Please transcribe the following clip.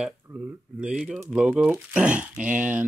That logo and.